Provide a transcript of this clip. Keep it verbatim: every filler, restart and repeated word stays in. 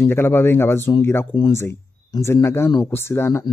Njagala babe nga bazungira ku nze. Nze nagaana okusiraana.